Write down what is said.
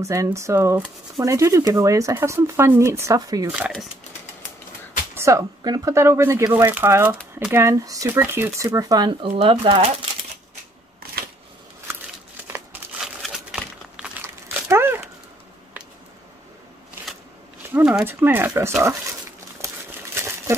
In. So when I do do giveaways, I have some fun, neat stuff for you guys. So I'm going to put that over in the giveaway pile. Again, super cute, super fun. Love that. Ah! Oh no, I took my address off. Did